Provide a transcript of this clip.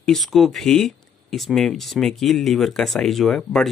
इसको भी इसमें जिसमें कि लीवर का साइज जो है बढ़।